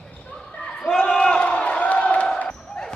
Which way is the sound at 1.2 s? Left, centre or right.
Centre.